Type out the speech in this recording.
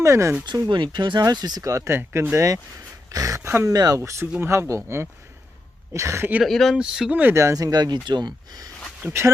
처음에는 충분히 평생 할 수 있을 것 같아. 근데 판매하고 수금하고, 이런 수금에 대한 생각이 좀.